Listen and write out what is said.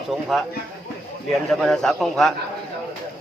สงฆ์พระ เหรียญสมณศักดิ์ของพระ